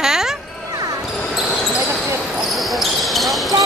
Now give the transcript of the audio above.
Hè?